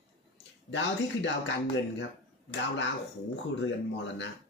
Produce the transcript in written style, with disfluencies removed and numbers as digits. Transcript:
ดาวที่คือดาวการเงินครับ ดาวราหูคือเรือนมรณะ